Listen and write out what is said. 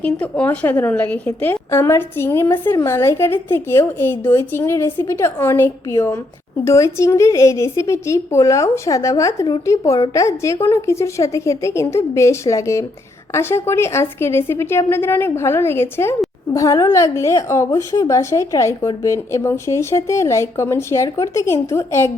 কিন্তু অসাধারণ লাগে খেতে। আমার চিংড়ি মাছের মালাইকারির থেকেও এই দই চিংড়ি রেসিপিটা অনেক প্রিয়। দই চিংড়ির এই রেসিপিটি পোলাও, সাদা ভাত, রুটি, পরোটা যে কোনো কিছুর সাথে খেতে কিন্তু বেশ লাগে। আশা করি আজকের রেসিপিটি আপনাদের অনেক ভালো লেগেছে। ভালো লাগলে অবশ্যই বাসায় ট্রাই করবেন এবং সেই সাথে like, comment, share করতে কিন্তু এক।